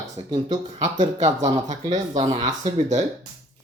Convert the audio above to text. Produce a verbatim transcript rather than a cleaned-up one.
কিন্তু হাতের কাজ জানা থাকলে, জানা আছে বিদায়।